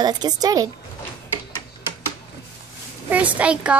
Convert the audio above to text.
Let's get started. First, I got